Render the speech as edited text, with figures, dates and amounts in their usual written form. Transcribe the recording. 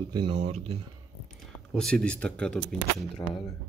Tutto in ordine. O si è distaccato il pin centrale.